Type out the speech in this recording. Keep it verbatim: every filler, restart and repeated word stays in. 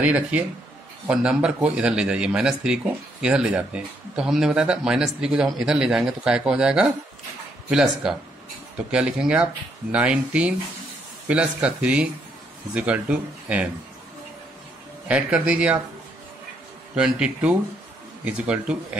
ही रखिए और नंबर को इधर ले जाइए, माइनस थ्री को इधर ले जाते हैं। तो हमने बताया था माइनस थ्री को जब हम इधर ले जाएंगे तो क्या का हो जाएगा, प्लस का। तो क्या लिखेंगे आप, नाइनटीन प्लस का three is equal to m. Add कर दीजिए आप, twenty two is equal to.